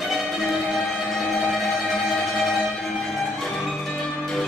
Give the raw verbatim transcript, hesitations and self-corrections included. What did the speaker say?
(no speech)